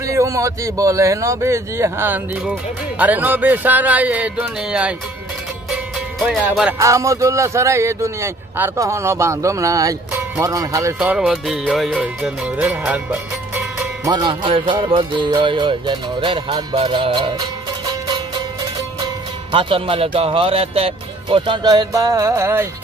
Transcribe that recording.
উম্মতি বলে নবীজি হান দিব। আরে নবী সারা এই দুনিয়ায়, ওই আবার আহমদুল্লাহ ছাড়া এই দুনিয়ায় আর তো হনো বান্ধব নাই। মরণ হালে সর্বদি ওই যে নূরের হাত বাড়ায়, মরণ হালে সর্বদি ওই যে নূরের হাত বাড়ায়। হাসন মালে জহরেতে পোষণ শহীদ ভাই।